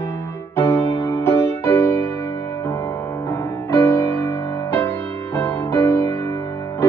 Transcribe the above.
(no speech)